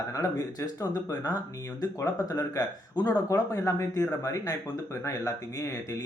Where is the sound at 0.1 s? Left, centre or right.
Left.